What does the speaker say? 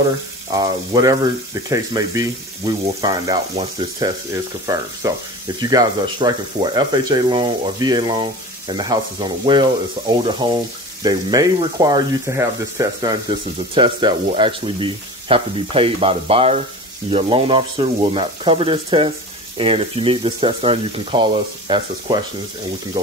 Whatever the case may be, we will find out once this test is confirmed. So if you guys are striking for a FHA loan or VA loan and the house is on a well, it's an older home, they may require you to have this test done. This is a test that will actually have to be paid by the buyer. Your loan officer will not cover this test. And if you need this test done, you can call us, ask us questions, and we can go